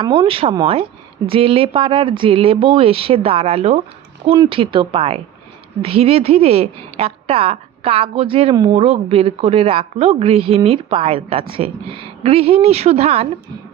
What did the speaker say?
এমন সময় জেলে পাড়ার জেলে বউ এসে দাঁড়ালো কুণ্ঠিত পায়। ধীরে ধীরে একটা কাগজের মোড়ক বের করে রাখলো গৃহিণীর পায়ের কাছে। গৃহিণী সুধান।